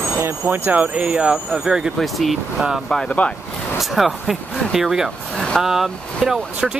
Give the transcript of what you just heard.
And point out a very good place to eat by the by. So here we go. You know,